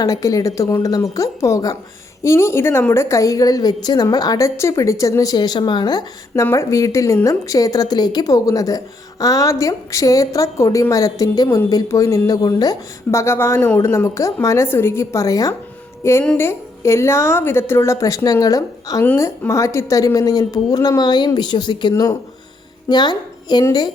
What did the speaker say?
കണക്കിലെടുത്തുകൊണ്ട് നമുക്ക് പോകാം. ഇനി ഇത് നമ്മുടെ കൈകളിൽ വെച്ച് നമ്മൾ അടച്ചു പിടിച്ചതിന് ശേഷമാണ് നമ്മൾ വീട്ടിൽ നിന്നും ക്ഷേത്രത്തിലേക്ക് പോകുന്നത്. ആദ്യം ക്ഷേത്ര കൊടിമരത്തിന്റെ മുൻപിൽ പോയി നിന്നുകൊണ്ട് ഭഗവാനോട് നമുക്ക് മനസ്സുരുകി പറയാം, എന്റെ എല്ലാവിധത്തിലുള്ള പ്രശ്നങ്ങളും അങ്ങ് മാറ്റിത്തരുമെന്ന് ഞാൻ പൂർണ്ണമായും വിശ്വസിക്കുന്നു. ഞാൻ എന്റെ